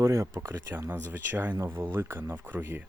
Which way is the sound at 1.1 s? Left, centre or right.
Right.